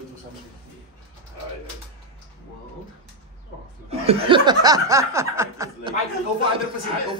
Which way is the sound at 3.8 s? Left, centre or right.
Centre.